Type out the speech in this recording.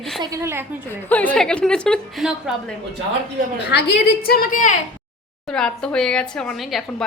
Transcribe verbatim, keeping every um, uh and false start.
Cycle হলে এখনই চলে যেত। ওই সাইকেলটা নিয়ে চলে। No problem. যাওয়ার কি ব্যাপার? ভাগিয়ে দিচ্ছে আমাকে। রাত তো হয়ে গেছে অনেক এখন।